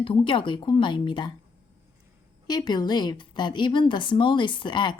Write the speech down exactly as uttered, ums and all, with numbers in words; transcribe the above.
동격의 콤마입니다. He believed that even the smallest act.